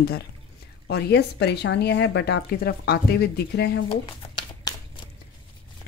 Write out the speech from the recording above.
अंदर। और यस, परेशानियां हैं, बट आपकी तरफ आते हुए दिख रहे हैं वो।